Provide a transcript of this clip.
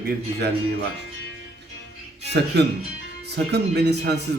Bir güzelliği var. Sakın, sakın beni sensiz.